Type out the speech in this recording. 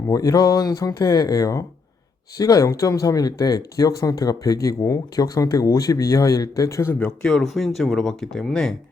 뭐 이런 상태예요. C가 0.3일 때 기억 상태가 100이고 기억 상태가 50 이하일 때 최소 몇 개월 후인지 물어봤기 때문에.